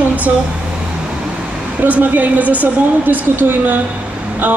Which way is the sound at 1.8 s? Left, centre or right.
Right.